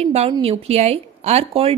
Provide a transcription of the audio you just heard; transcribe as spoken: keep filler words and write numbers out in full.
Bound nuclei are called.